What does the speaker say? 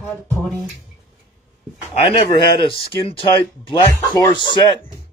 Pony. I never had a skin-tight black corset.